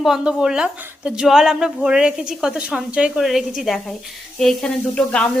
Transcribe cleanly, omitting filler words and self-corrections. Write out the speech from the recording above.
বন্ধ বললাম। তো জল আমরা ভরে রেখেছি, কত সঞ্চয় করে রেখেছি দেখাই। এইখানে দুটো গামলা।